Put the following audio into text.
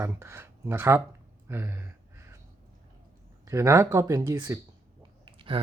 กันนะครับ โอเคนะก็เป็น 20